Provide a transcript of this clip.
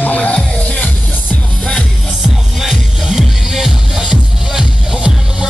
I'm a self-paid, self-made millionaire. I used to play around the world.